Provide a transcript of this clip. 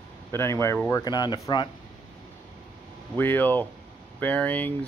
But anyway, we're working on the front wheel bearings.